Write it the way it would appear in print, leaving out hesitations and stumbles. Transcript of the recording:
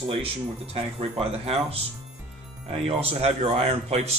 Insulation with the tank right by the house. And you also have your iron pipes.